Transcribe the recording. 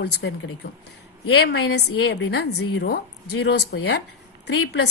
Whole square கிடைக்கும். ஏ minus ஏ அப்படின்னா 0, 0 square, 3 plus.